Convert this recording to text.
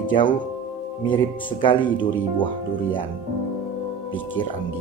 Jauh mirip sekali duri buah durian, pikir Andi.